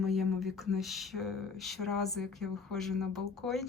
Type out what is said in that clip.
Моєму вікну щоразу, як я виходжу на балкон.